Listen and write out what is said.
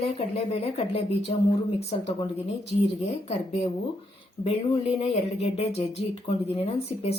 ಕಡಲೆಬೇಳೆ, ಕಡಲೆ ಬೀಜ ಮೂರು ಮಿಕ್ಸಲ್ಲಿ ತೊಗೊಂಡಿದ್ದೀನಿ. ಜೀರಿಗೆ, ಕರಿಬೇವು, ಬೆಳ್ಳುಳ್ಳಿನ 2 ಗೆಡ್ಡೆ ಜಜ್ಜಿ ಇಟ್ಕೊಂಡಿದ್ದೀನಿ ನಾನು ಸಿಪ್ಪೆ.